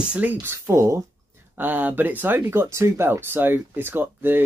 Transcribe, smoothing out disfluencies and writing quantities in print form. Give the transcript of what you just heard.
Sleeps four, but it's only got two belts. So it's got the